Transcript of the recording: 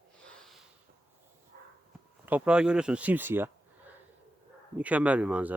Toprağı görüyorsunuz, simsiyah. Mükemmel bir manzara.